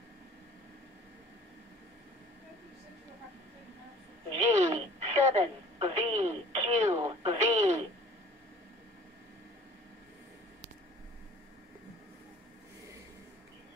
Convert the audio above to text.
G7 V Q V.